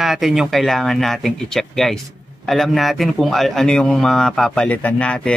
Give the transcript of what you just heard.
Natin yung kailangan nating i-check, guys. Alam natin kung ano yung mga papalitan natin.